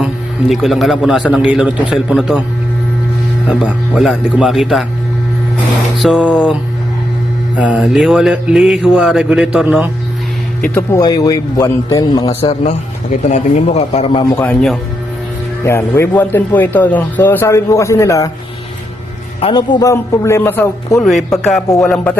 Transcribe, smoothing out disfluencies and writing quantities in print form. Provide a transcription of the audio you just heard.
Hindi ko lang alam kung nasaan ang ilaw nitong cellphone na to. Aba, wala, hindi ko makita. So, Lihua regulator, no? Ito po ay Wave 110, mga sir, no? Pakita natin yung mukha para mamukhaan nyo. Yan, Wave 110 po ito, no? So, sabi po kasi nila, ano po ba ang problema sa full wave pagka po walang baterya?